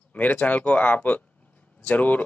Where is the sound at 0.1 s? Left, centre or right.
Left.